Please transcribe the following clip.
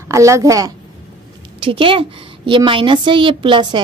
अलग है, ठीक है, ये माइनस है, ये प्लस है।